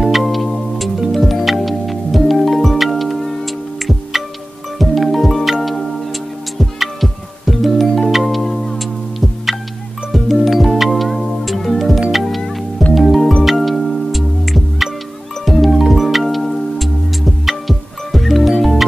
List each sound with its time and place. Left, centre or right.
0.0 s music: centre